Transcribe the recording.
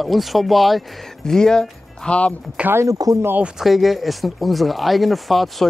Bei uns vorbei. Wir haben keine Kundenaufträge, es sind unsere eigenen Fahrzeuge.